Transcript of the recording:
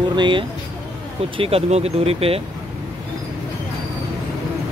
दूर नहीं है, कुछ ही कदमों की दूरी पे है।